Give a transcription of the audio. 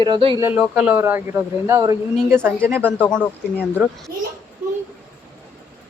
ಇರೋದು ಇಲ್ಲೇ ಲೋಕಲ್ ಅವರಾಗಿರೋದ್ರಿಂದ ಅವರು ಈವ್ನಿಂಗ್ ಸಂಜೆನೇ ಬಂದು ತೊಗೊಂಡು ಹೋಗ್ತೀನಿ ಅಂದರು.